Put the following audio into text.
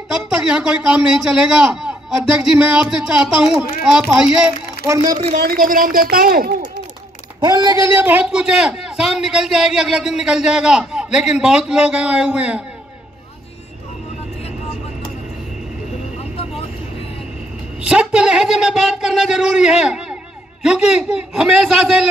तब तक यहाँ कोई काम नहीं चलेगा। अध्यक्ष जी, मैं आपसे चाहता हूँ आप आइए और मैं अपनी वाणी को विराम देता हूँ। बोलने के लिए बहुत कुछ है, शाम निकल जाएगी, अगला दिन निकल जाएगा, लेकिन बहुत लोग यहाँ आए हुए हैं। सख्त लहजे में बात करना जरूरी है, क्योंकि हमेशा से।